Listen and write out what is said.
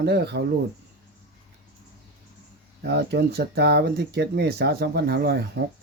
เด้อเขาลูด ดาวโจนส์สตาร์วันที่7 เมษายน2506